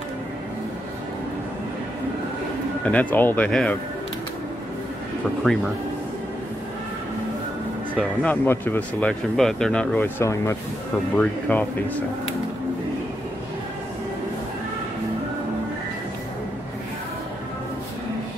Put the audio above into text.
And that's all they have for creamer. So not much of a selection, but they're not really selling much for brewed coffee, so.